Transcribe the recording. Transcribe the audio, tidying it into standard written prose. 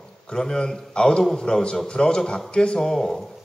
그러면 out of browser, 브라우저 밖에서.